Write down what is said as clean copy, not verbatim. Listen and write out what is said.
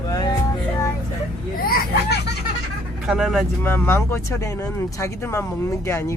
아이고, 참, 가난하지만 망고철에는 자기들만 먹는 게 아니고.